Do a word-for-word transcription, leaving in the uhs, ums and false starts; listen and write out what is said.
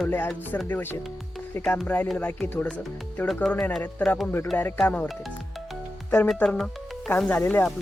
ठेवलंय. आज दुसरा दिवस आहे, ते काम राहिलेलं बाकी आहे थोडंसं, तेवढं करून येणार आहे. तर आपण भेटू डायरेक्ट कामावरतीच. तर मित्रांनो, काम झालेलं आहे आपलं.